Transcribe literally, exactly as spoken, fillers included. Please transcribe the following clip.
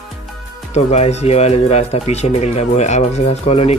तो गाइस ये वाला जो रास्ता पीछे निकल गया वो है आवास कॉलोनी।